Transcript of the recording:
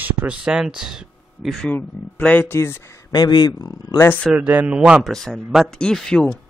Percent if you play it is maybe lesser than 1%, but if you